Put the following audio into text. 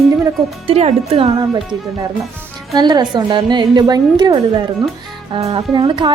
വിൻഡ്മില്ലൊക്കെ ഒത്തിരി അടുത്ത് കാണാൻ പറ്റിയിട്ടുണ്ടായിരുന്നു. നല്ല രസമുണ്ടായിരുന്നു. ഭയങ്കര വലുതായിരുന്നു. അപ്പോൾ ഞങ്ങൾ.